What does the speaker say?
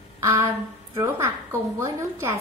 Rửa mặt cùng với nước trà.